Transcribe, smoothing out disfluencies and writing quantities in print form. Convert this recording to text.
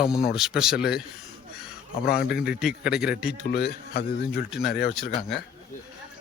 அம்மனோட ஸ்பெஷலு, அப்புறம் அங்கிட்டு இங்கிட்டு டீ கிடைக்கிற டீ தூள், அது இதுன்னு சொல்லிட்டு நிறையா வச்சுருக்காங்க.